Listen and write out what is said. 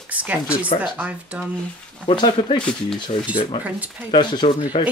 Sketches that I've done. What type of paper do you use, sorry, if you don't mind? Print paper. That's just ordinary paper?